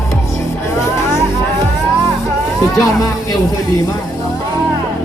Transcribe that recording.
สุดยอดมาก เอวเธอดีมาก